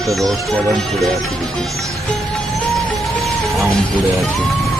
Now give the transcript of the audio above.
একটা রস বাদাম পড়ে আছে দেখুন, আম পড়ে আছে।